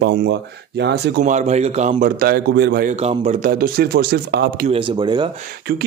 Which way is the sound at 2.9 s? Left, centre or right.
Right.